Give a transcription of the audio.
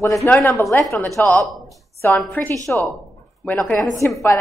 Well, there's no number left on the top, so I'm pretty sure we're not going to be able to simplify.